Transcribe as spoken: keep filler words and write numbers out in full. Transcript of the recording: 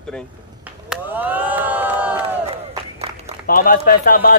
Trem. Palmas pra essa batalha.